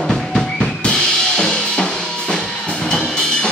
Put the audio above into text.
(no speech)